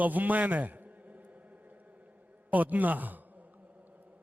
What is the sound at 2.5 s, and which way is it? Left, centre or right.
Speech, right.